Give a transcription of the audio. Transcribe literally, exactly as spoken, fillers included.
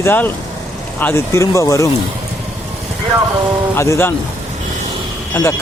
செய்தால் அது திரும்ப வரும். அதுதான் அந்த.